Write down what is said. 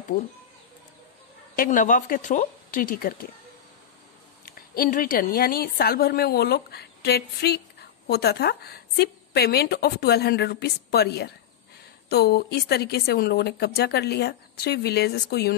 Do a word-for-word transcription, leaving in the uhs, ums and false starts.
एक नवाब के through treaty करके। इन रिटर्न यानी साल भर में वो लोग ट्रेड फ्री होता था, सिर्फ payment of twelve hundred rupees per year. तो इस तरीके से उन लोगों ने कब्जा कर लिया। थ्री विलेजेस को।